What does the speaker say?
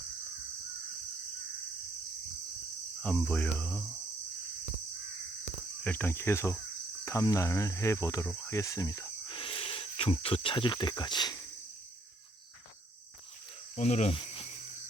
안 보여. 일단 계속 탐란을 해 보도록 하겠습니다. 중투 찾을 때까지. 오늘은